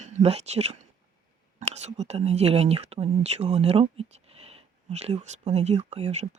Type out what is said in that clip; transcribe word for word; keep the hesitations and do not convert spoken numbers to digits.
Вечір. Субота, неділя, ніхто нічого не робить. Можливо, з понеділка я вже буду.